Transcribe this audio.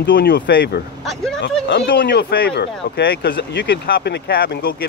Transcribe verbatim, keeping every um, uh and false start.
I'm doing you a favor. Uh, you're not doing me any I'm doing you a favor, favor right now. okay? Because you could hop in the cab and go get